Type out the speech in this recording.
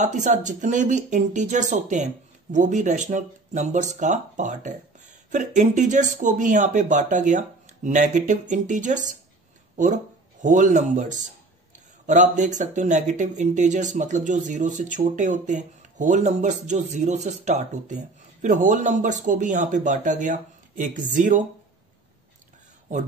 साथ ही साथ जितने भी इंटीजर्स होते हैं वो भी रैशनल नंबर्स का पार्ट है। फिर इंटीजर्स को भी यहाँ पे बांटा गया, नेगेटिव इंटीजर्स और होल नंबर्स। और आप देख सकते हो नेगेटिव इंटीजर्स मतलब जो जीरो से छोटे होते हैं, होल नंबर्स जो जीरो से स्टार्ट होते हैं। फिर होल नंबर्स को भी यहाँ पे बांटा गया, एक जीरो और